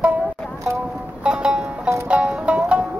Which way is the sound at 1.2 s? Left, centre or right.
Centre.